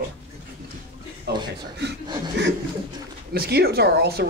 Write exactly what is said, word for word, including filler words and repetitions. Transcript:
Okay, sorry. Mosquitoes are also